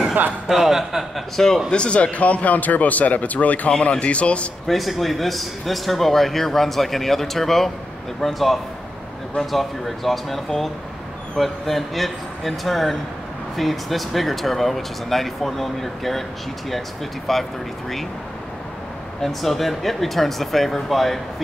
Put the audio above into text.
So this is a compound turbo setup. It's really common on diesels. Basically, this turbo right here runs like any other turbo. It runs off your exhaust manifold, but then it in turn feeds this bigger turbo, which is a 94 millimeter Garrett GTX 5533. And so then it returns the favor by